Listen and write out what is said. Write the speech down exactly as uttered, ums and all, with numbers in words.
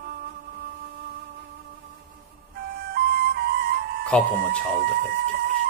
Kapımı çaldı efkar.